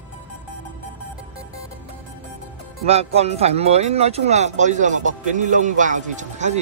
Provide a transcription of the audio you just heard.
Và còn phải mới, nói chung là bây giờ mà bọc cái ni lông vào thì chẳng khác gì.